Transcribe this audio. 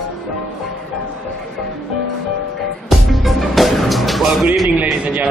Well, good evening, ladies and gentlemen.